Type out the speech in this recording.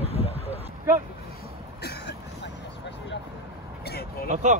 Go. I can't.